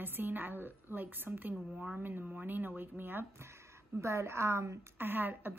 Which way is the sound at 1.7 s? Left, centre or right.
Centre.